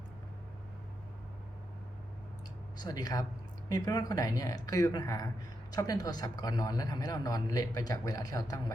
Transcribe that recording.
สวัสดีครับ มีเพื่อนๆคนไหนเนี่ยเคยมีปัญหาชอบเล่นโทรศัพท์ก่อนนอน และทำให้เรานอนเลทไปจากเวลาที่เราตั้งไว้